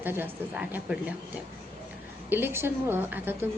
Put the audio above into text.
जास्तच आठ्या पडल्या होत्या. इलेक्शनमुळं आता तुम्ही.